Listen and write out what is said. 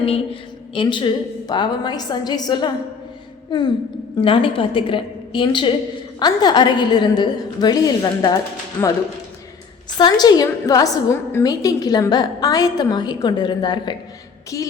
நீ என்று பாவமாய் சஞ்சய் சொல்ல, நானே பார்த்துக்கிறேன் என்று அந்த அறையிலிருந்து வெளியில் வந்தாள் மது. சஞ்சயும் வாசுவும் மீட்டிங் கிளம்ப ஆயத்தமாகி கொண்டிருந்தார்கள். கீழே.